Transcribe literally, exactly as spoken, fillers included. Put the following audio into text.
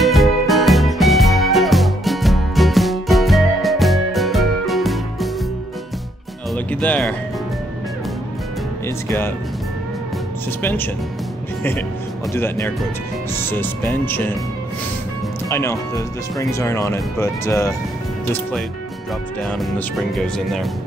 Oh, looky there. It's got suspension. I'll do that in air quotes. Suspension. I know, the, the springs aren't on it, but uh, this plate drops down and the spring goes in there.